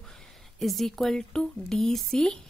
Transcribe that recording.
is equal to DC.